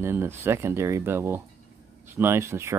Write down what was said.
And then the secondary bevel is nice and sharp.